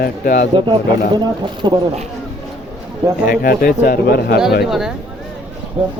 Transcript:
একটা আজব ঘটনা, এক হাটে চারবার হাট হয়।